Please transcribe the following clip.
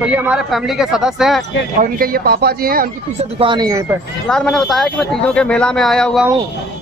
तो ये हमारे फैमिली के सदस्य हैं और उनके ये पापा जी हैं, उनकी पीछे दुकान है यहीं पर। फिलहाल मैंने बताया कि मैं तीजों के मेला में आया हुआ हूँ।